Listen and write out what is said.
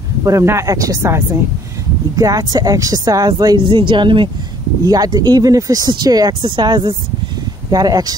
But I'm not exercising. You got to exercise, ladies and gentlemen. You got to, even if it's just chair exercises, you got to exercise.